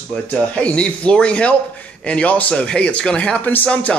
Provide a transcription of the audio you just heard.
But hey, you need flooring help, and you also, hey, it's going to happen sometime.